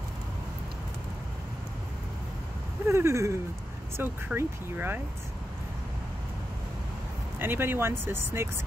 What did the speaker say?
Ooh, so creepy, right? Anybody wants a snake?